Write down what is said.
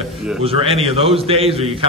Yeah. Was there any of those days, or you kind